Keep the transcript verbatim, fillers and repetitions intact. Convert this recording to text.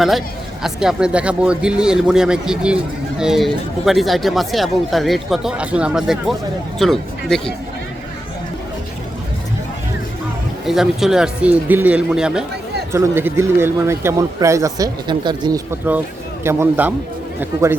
মেলায়। আজকে আপনি দেখাবো দিল্লি অ্যালুমিনিয়ামে কী কী কুকারিজ আইটেম আছে এবং তার রেট কত। আসুন আমরা দেখব, চলুন দেখি। এই যে আমি চলে আসছি দিল্লি অ্যালুমিনিয়ামে, চলুন দেখি দিল্লি অ্যালুমিনিয়ামে কেমন প্রাইস আছে, এখানকার জিনিসপত্র কেমন দাম, কুকারিজ।